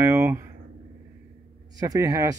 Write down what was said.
Cephei has